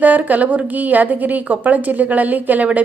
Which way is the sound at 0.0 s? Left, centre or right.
Right.